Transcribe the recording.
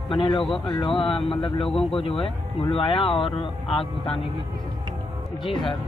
मैंने लोगों को जो है बुलवाया और आग बुताने की कोशिश की। जी सर।